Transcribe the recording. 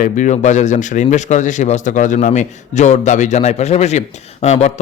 বিনিয়োগ বাজারে যেন সেটা ইনভেস্ট করা যায় সেই ব্যবস্থা করার জন্য আমি জোর দাবি জানাই। পাশাপাশি বর্তমান।